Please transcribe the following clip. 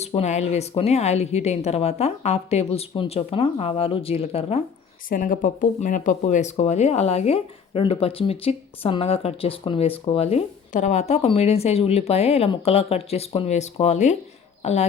Spoon oil వేసుకొని oil heat అయిన తర్వాత half table spoon చొప్పున ఆవాలు, జీలకర్ర, శనగపప్పు, మినపప్పు వేసుకోవాలి. అలాగే 2 పచ్చిమిర్చి సన్నగా కట్ చేసుకొని వేసుకోవాలి. తర్వాత ఒక మీడియం సైజు ఉల్లిపాయ ఇలా ముక్కలా కట్ చేసుకొని వేసుకోవాలి. అలాగే.